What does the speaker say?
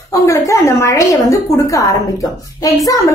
உங்களுக்கு அந்த மழையை வந்து கொடுக்க ஆரம்பிக்கும். எக்ஸாம்பிள்.